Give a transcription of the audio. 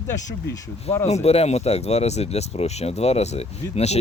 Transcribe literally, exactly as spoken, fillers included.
Дещо більше, два рази. Ну, беремо так, два рази для спрощення, два рази. Від Значить,